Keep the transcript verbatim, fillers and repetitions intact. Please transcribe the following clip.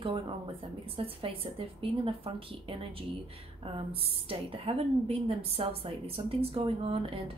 Going on with them, because let's face it, they've been in a funky energy um, state. They haven't been themselves lately. Something's going on, and